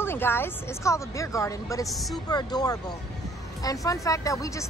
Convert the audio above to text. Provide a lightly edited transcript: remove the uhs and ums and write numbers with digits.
Guys, it's called the Biergarten, but it's super adorable. And fun fact that we just